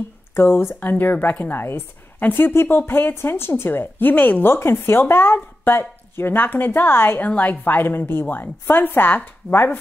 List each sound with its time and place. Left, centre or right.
0.4 s a woman's voice: left
7.2 s a woman's voice: left